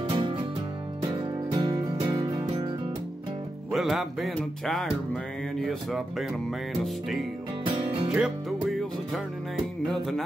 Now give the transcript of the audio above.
Well, I've been a tired man, yes, I've been a man of steel. Kept the wheels a-turning, ain't nothing.